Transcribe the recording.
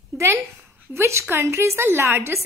Then which country is the largest